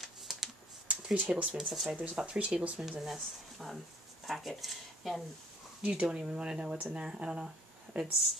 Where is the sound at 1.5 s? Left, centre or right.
Centre.